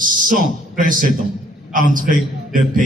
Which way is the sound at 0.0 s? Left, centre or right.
Right.